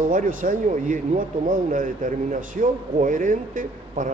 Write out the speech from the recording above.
Varios años y no ha tomado una determinación coherente para